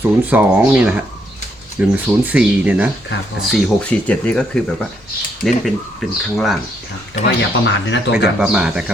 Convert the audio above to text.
02 นี่นะฮะ104เนี่ยนะ ครับพ่อ 4647นี่ก็คือแบบว่าเน้นเป็นข้างล่าง ครับแต่ว่าอย่าประมาทเลยนะตัว ไม่อย่าประมาทนะครับ